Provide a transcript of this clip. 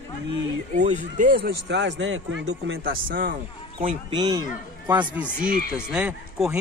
E hoje, desde lá de trás, né, com documentação, com empenho, com as visitas, né, correndo.